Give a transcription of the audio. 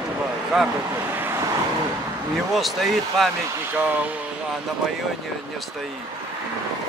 Как это? У него стоит памятник, а на мое не стоит.